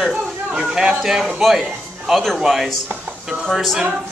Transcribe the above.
You have to have a bite. Otherwise, the person